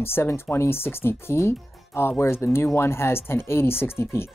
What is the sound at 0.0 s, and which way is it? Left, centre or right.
Speech, left.